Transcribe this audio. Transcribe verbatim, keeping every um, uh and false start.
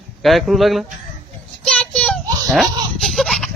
काय करू लागलं? हा?